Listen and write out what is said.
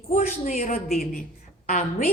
Кожної родини. А ми